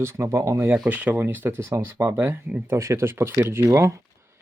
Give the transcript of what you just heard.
No bo one jakościowo niestety są słabe. I to się też potwierdziło.